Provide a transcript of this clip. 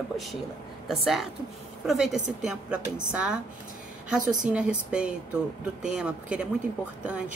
Apostila, tá certo? Aproveita esse tempo para pensar, raciocine a respeito do tema, porque ele é muito importante.